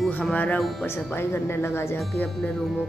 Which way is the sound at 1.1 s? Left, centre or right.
Left.